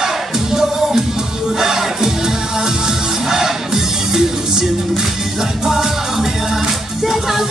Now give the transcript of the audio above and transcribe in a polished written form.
现场。